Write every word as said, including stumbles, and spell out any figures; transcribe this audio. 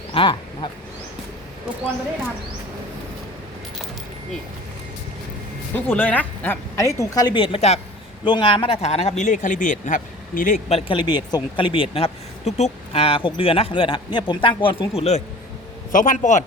อ่านะครับ ตัวปอนด์ตัวนี้นะครับ นี่ สูงสุดเลยนะนะครับ อันนี้ถูก calibrate มาจากโรงงานมาตรฐานนะครับ มีเลข calibrate นะครับ มีเลข calibrate ส่ง calibrate นะครับ ทุกๆอ่าหกเดือนนะเดือนนะครับเนี่ยผมตั้งปอนด์สูงสุดเลย สองพัน ปอนด์